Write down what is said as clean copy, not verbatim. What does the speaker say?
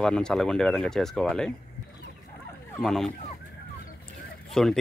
వాతావరణం చల్లగుండే విధంగా చేసుకోవాలి. మనం శొంఠి.